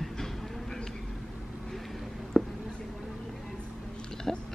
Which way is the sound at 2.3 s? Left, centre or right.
Centre.